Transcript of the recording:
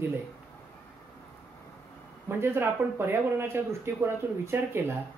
दिलंय. म्हणजे जर आपण पर्यावरणाच्या दृष्टिकोनातून विचार केला.